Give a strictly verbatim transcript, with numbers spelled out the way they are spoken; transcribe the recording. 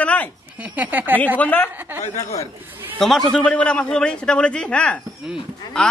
নাই খোকনদা, তোমার শ্বশুর বাড়ি বলে আমার শ্বশুর বাড়ি সেটা বলেছি। হ্যাঁ।